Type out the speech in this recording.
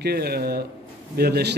Bu yerda.